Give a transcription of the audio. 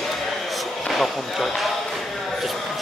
Stop on the judge. Just.